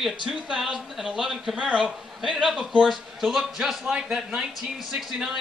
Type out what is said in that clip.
A 2011 Camaro, painted up, of course, to look just like that 1969